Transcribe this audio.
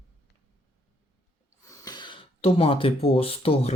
Томати по 100 гривень.